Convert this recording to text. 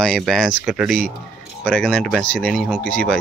गाय, भैंस, कटड़ी, प्रेग्नेंट भैंसें लेनी हो किसी भाई।